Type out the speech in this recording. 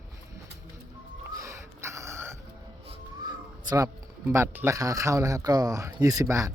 สำหรับบัตรราคาเข้านะครับก็ 20 บาท